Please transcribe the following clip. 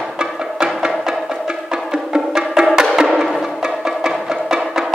(no speech)